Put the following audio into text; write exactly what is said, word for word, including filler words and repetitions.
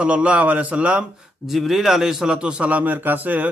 সাল্লাল্লাহু আলাইহি সাল্লাম জিবরিল আলাইহিস সালাতু সালামের কাছে।